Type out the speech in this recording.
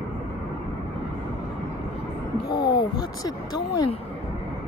Whoa, what's it doing?